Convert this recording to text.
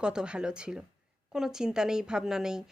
কত ভালো ছিল, কোনো চিন্তা নেই, ভাবনা নেই।